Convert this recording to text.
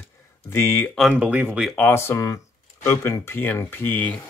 The unbelievably awesome OpenPnP